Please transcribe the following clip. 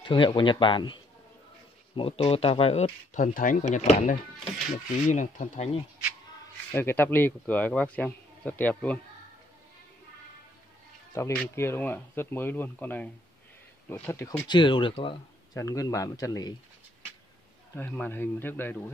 Thương hiệu của Nhật Bản. Mẫu Toyota Vios thần thánh của Nhật Bản đây, được ví như là thần thánh nhỉ. Đây cái tắp ly của cửa các bác xem, rất đẹp luôn. Tắp ly bên kia đúng không ạ? Rất mới luôn. Con này nội thất thì không chia đâu được các bác. Trần nguyên bản với trần lỉ. Đây màn hình rất đầy đủ.